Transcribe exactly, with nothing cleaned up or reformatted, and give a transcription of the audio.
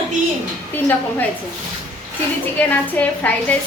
তিন তিন রকম হয়েছে। চিলি চিকেন আছে, ফ্রাইড রাইস।